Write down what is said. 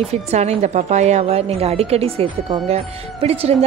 பெனிஃபிட்ஸான இந்த பப்பாயாவை நீங்கள் அடிக்கடி சேர்த்துக்கோங்க. பிடிச்சிருந்தா.